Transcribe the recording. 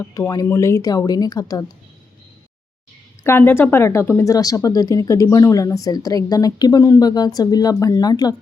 लागतो आणि मुलंही ते आवडीने खातात. कांद्याचा पराठा तुम्ही जर अशा पद्धतीने कधी बनवला नसेल तर एकदा नक्की बनवून बघा, चवीला भन्नाट लागतो.